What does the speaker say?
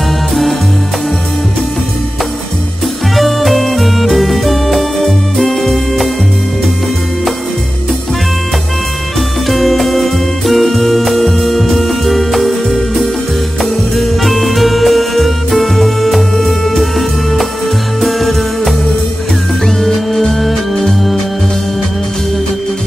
(no speech)